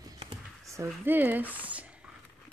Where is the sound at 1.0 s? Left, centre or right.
Right.